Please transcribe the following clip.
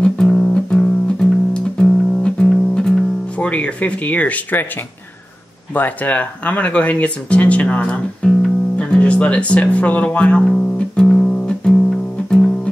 40 or 50 years stretching. But I'm going to go ahead and get some tension on them and then just let it sit for a little while.